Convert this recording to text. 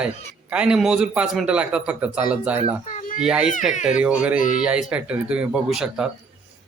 काय नाही, मोजून 5 मिनटं लागतात फक्त चालत जायला. ही आईस फॅक्टरी वगैरे, ही आईस फॅक्टरी तुम्ही बघू शकतात.